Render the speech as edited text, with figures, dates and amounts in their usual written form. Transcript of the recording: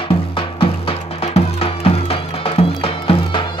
(no speech)